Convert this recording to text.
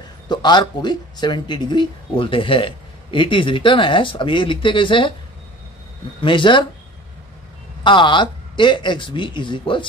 तो आर्क को भी 70 डिग्री बोलते हैं। It is written as, अब ये लिखते कैसे है, measure arc AXB is equal.